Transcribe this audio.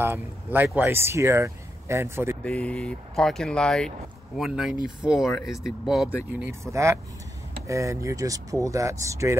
Likewise here, and for the parking light, 194 is the bulb that you need for that, and you just pull that straight.